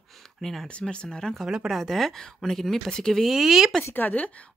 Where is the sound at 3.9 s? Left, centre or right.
Left.